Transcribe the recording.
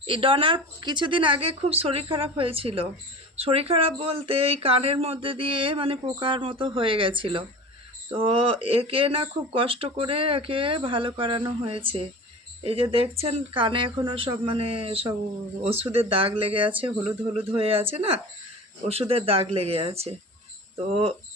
এই ডনার কিছুদিন আগে খুব শরীর খারাপ হয়েছিল। শরীর খারাপ বলতে এই কানের মধ্যে দিয়ে মানে পোকার মতো হয়ে গেছিলো। তো একে না খুব কষ্ট করে একে ভালো করানো হয়েছে। এই যে দেখছেন কানে এখনও সব মানে সব ওষুধের দাগ লেগে আছে, হলুদ হলুদ হয়ে আছে না, ওষুধের দাগ লেগে আছে। তো।